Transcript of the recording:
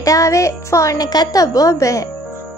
ආවේ ෆෝන් එකත් ඔබ ඔබ.